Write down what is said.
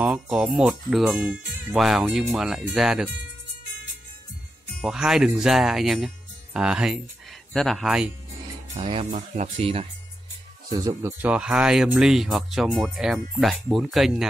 Nó có một đường vào nhưng mà lại ra được có hai đường ra anh em nhé. Hay, rất là hay. Em lọc xì này sử dụng được cho hai âm ly hoặc cho một em đẩy 4 kênh.